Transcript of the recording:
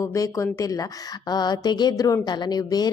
ಬೇಕು ಅಂತಿಲ್ಲ, ತೆಗೆದ್ರು ಉಂಟಲ್ಲ ನೀವು ಬೇರೆ.